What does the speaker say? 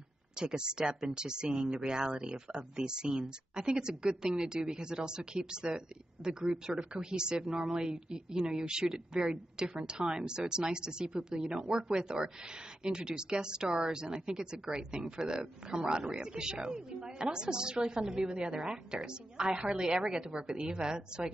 Take a step into seeing the reality of these scenes. I think it's a good thing to do because it also keeps the group sort of cohesive. Normally, you know, you shoot at very different times, so it's nice to see people you don't work with or introduce guest stars, and I think it's a great thing for the camaraderie of the show. And also, it's just really fun to be with the other actors. I hardly ever get to work with Eva, so I